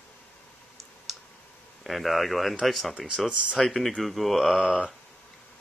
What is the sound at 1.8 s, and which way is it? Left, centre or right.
Speech, centre.